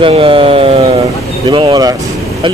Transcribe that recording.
Ng 5 oras.